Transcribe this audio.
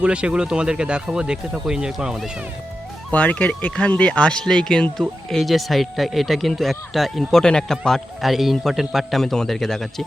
সেগুলো তোমাদেরকে দেখাবো, দেখতে থাকো, এনজয় করো আমাদের সঙ্গে। পার্কের এখান দিয়ে আসলেই কিন্তু এই যে সাইডটা, এটা কিন্তু একটা ইম্পর্টেন্ট একটা পার্ট। আর এই ইম্পর্টেন্ট পার্টটা আমি তোমাদেরকে দেখাচ্ছি।